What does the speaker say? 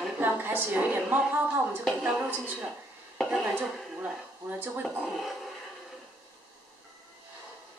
刚开始有一点冒泡泡，我们就可以倒肉进去了，要不然就糊了，糊了就会苦。